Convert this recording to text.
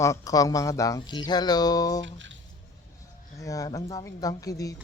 Ko ang mga donkey. Hello! Ayan, ang daming donkey dito.